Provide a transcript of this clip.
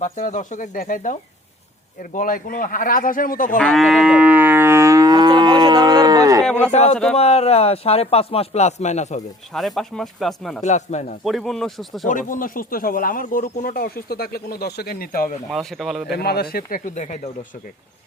বাচ্চারা দর্শকের দেখাই দাও, এর গলায় কোনো রাজহাঁসের মতো গলা দেখাই দাও। বাচ্চাটার বয়সে ধারণাদার বয়সটা কেমন আছে এটাও বাচ্চাটার? তোমার 5.5 মাস প্লাস মাইনাস হবে। 5.5 মাস plus minus. Plus minus. পরিপূর্ণ সুস্থ সবল। পরিপূর্ণ সুস্থ সবল। আমার গরু কোনোটা অসুস্থ থাকলে কোনো দর্শকের নিতে হবে না। মাথা সেটা ভালো করে দেখান। মাজার শেপটা একটু দেখাই দাও দর্শকের।